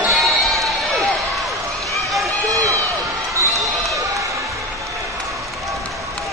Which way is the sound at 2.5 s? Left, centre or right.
Right.